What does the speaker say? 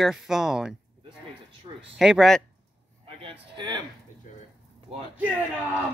Your phone. This means a truce. Hey, Brett. Against him. Hey, Trevor. What? Get him!